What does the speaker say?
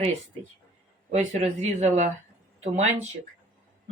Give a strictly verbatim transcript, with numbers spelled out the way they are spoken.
Ось розрізала туманчик.